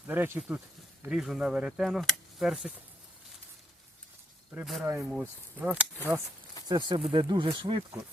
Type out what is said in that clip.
До речі, тут ріжу на веретено персик. Прибираємо ось раз, раз. Це все буде дуже швидко.